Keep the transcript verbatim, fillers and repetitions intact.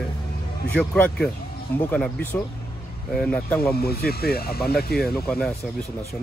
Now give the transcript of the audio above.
Je crois que mboka na biso, na ntango ya Mzee mpe abandaki eloko wana ya service national.